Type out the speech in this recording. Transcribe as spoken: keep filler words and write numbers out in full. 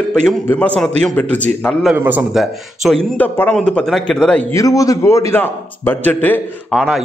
விமர்சனத்தையும் பெற்றுச்சு, நல்ல விமர்சனத்தை. ஸோ இந்த படம் வந்து பார்த்தீங்கன்னா கிட்டத்தட்ட இருபது கோடி தான் பட்ஜெட்டு. ஆனால்